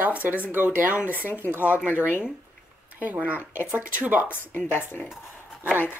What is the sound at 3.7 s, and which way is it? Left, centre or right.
Speech, right.